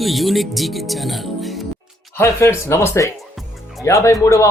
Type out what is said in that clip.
Unique GK channel. Hi friends, నమస్తే. 53వ.